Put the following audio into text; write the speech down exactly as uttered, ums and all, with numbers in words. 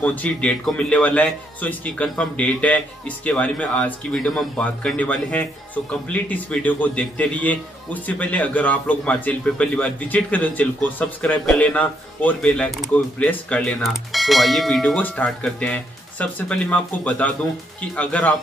कौन सी डेट को मिलने वाला है, सो इसकी कंफर्म डेट है, इसके बारे में आज की वीडियो में हम बात करने वाले हैं। सो कंप्लीट इस वीडियो को देखते रहिए। उससे पहले अगर आप लोग हमारे चैनल पे पहली बार विजिट करें, चैनल को सब्सक्राइब कर लेना और बेल आइकन को भी प्रेस कर लेना। सो आइए वीडियो को स्टार्ट करते हैं। सबसे पहले मैं आपको बता दूं कि अगर आप